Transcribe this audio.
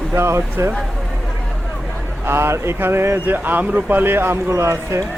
দেওয়া হচ্ছে। আর এখানে যে আমরুপালি আমগুলো আছে।